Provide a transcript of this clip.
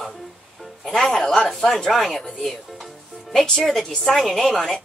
And I had a lot of fun drawing it with you. Make sure that you sign your name on it.